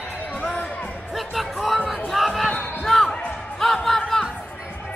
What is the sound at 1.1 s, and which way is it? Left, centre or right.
Music, centre.